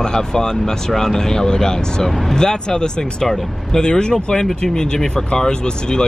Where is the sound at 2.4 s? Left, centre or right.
Left.